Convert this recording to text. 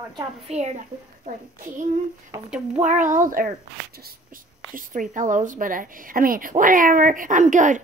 On top of here, like a king of the world, or just three pillows, but I mean, whatever, I'm good.